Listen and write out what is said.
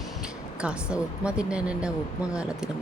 కాస్త ఉప్మా తిన్నానండి. ఆ ఉప్మా అలా.